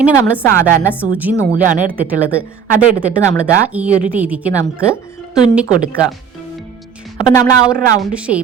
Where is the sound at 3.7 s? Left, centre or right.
Centre.